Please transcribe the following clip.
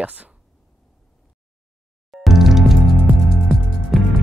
Yes.